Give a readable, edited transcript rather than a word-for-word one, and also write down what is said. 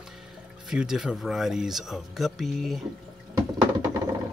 A few different varieties of guppy.